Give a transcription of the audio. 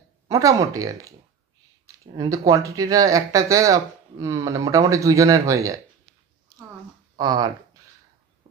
মোটামুটি আর কি। কিন্তু কোয়ান্টিটিটা একটাতে মানে মোটামুটি দুজনের হয়ে যায়। আর।